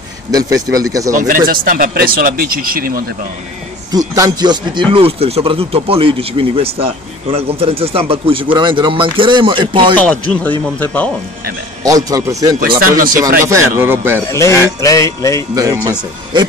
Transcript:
Del Festival di Casadonte. Conferenza stampa presso la BCC di Montepaone. Tanti ospiti illustri, soprattutto politici, quindi questa è una conferenza stampa a cui sicuramente non mancheremo. E poi tutta la giunta di Montepaone. Oltre al presidente della provincia Vandaferro, Roberto. Lei. E